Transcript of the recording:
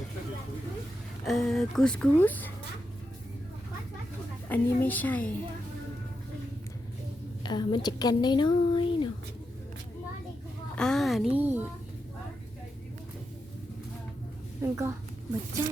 กูสกูส อันนี้ไม่ใช่ มันจะแก่นน้อยๆเนาะ นี่ มันก็บ่ใจ้